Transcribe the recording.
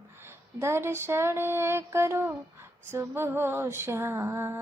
दर्शन करो सुबह शाम।